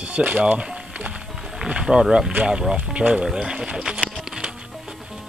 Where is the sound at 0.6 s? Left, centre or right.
Right.